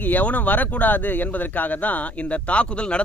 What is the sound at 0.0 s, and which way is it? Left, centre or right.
Speech, left.